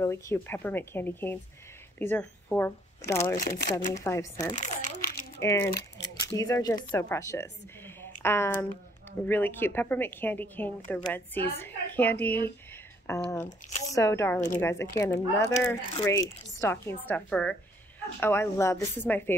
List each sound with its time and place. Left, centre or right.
0.0 s speech: centre
3.3 s speech: left
4.0 s speech: centre
4.6 s crumpling: left
5.4 s a woman's voice: centre
13.5 s squish: left
13.8 s speech: centre